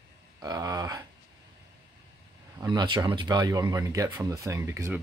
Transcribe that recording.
I'm not sure how much value I'm going to get from the thing because it would